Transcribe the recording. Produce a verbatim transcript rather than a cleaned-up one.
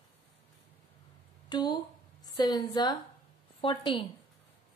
Two sevens are fourteen.